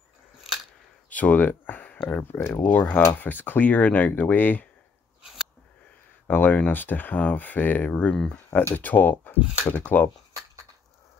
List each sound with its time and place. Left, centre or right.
1.1 s speech: left
5.2 s a sound: centre
6.2 s speech: left
8.5 s speech: left
8.7 s speech: left